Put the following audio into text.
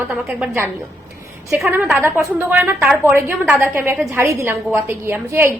আমাকে একবার জানিও। সেখানে আমার দাদা পছন্দ করে না, তারপরে গিয়ে আমার দাদাকে আমি একটা ঝাড়ি দিলাম গোয়াতে গিয়ে। আমি এই।